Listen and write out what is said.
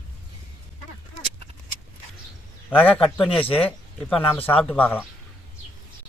அழகாக கட் பண்ணியாச்சு. இப்போ நாம் சாப்பிட்டு பார்க்கலாம்.